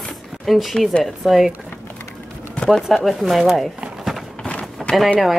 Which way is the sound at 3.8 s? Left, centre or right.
Centre.